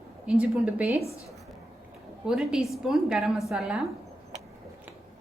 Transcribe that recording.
இஞ்சி பூண்டு paste, 1 teaspoon garam masala.